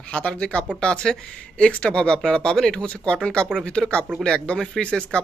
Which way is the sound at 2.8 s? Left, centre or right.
Left.